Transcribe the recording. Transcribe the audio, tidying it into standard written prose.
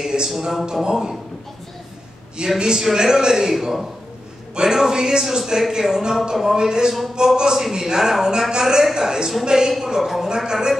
Es un automóvil? Y el misionero le dijo: bueno, fíjese usted que un automóvil es un poco similar a una carreta, es un vehículo como una carreta.